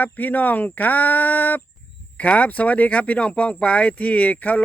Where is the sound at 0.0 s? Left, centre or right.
Left.